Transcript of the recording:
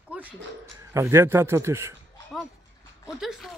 Kući. A gdje je tata otišao? Pa, otišao.